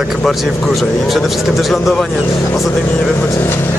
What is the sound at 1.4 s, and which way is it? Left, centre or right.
Speech, centre.